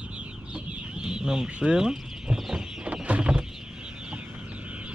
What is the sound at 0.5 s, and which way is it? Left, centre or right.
Chicken, centre.